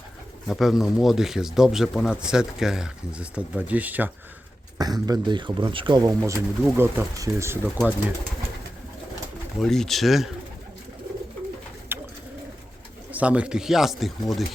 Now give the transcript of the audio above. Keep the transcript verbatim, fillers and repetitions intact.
Na pewno młodych jest dobrze ponad setkę, jak nie ze sto dwadzieścia. Będę ich obrączkował, może niedługo, to się jeszcze dokładnie policzy. Samych tych jasnych młodych.